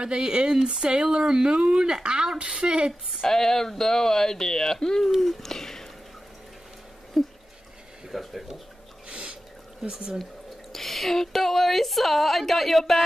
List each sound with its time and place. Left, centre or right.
0.0 s speech: right
2.3 s speech: right
3.3 s speech: centre
5.2 s a sound: centre
7.2 s a sound: centre
8.1 s speech: centre
9.1 s drip: right
9.8 s speech: right
10.7 s speech: centre